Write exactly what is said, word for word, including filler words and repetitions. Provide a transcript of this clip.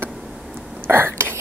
Hurricane.